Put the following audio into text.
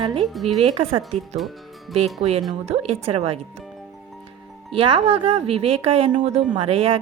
ವಿವೇಕ ಸತ್ತಿತ್ತು, ಬೇಕು ಎನ್ನುವುದು ಎಚ್ಚರವಾಗಿತ್ತು. ಯಾವಾಗ ವಿವೇಕ ಎನ್ನುವುದು ಮರೆಯಾಗಿ.